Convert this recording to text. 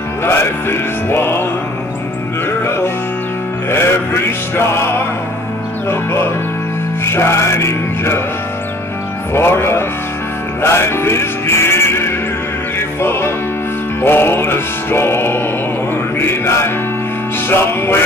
Life is wondrous, every star above shining just for us. Life is beautiful on a stormy night, somewhere.